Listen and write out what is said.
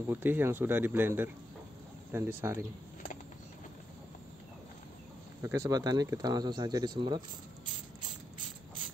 Putih yang sudah di blender dan disaring. Oke sobat tani, kita langsung saja disemprot.